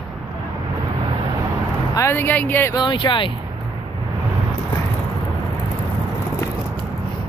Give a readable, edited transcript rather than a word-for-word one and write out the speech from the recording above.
I don't think I can get it, but let me try.